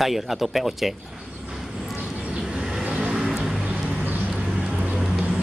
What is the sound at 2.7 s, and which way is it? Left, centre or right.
Vehicle, right.